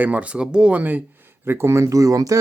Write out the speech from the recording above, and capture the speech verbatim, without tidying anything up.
Веймар слабований. Рекомендую вам теж.